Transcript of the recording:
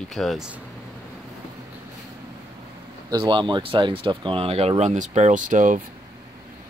Because there's a lot more exciting stuff going on. I got to run this barrel stove.